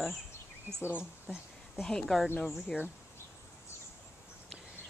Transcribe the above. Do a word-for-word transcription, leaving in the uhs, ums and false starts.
This little, the, the Hank garden over here.